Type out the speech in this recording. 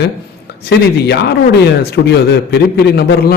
சரி, இது யாருடைய ஸ்டுடியோ? அது பெரிய பெரிய நபர்லாம்.